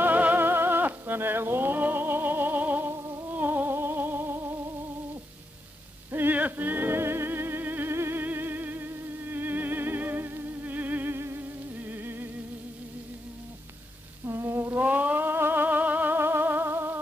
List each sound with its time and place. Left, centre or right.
0.0 s music: right
6.1 s music: right
14.2 s humming: right
14.8 s music: right